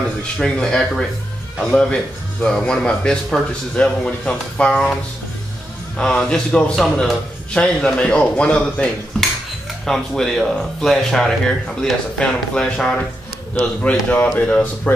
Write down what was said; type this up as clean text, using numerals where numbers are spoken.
It's extremely accurate. I love it. It's one of my best purchases ever when it comes to firearms. Just to go over some of the changes I made. Oh, one other thing. Comes with a flash hider here. I believe that's a Phantom flash hider. Does a great job at suppressing.